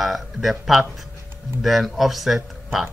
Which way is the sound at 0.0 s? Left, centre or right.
Centre.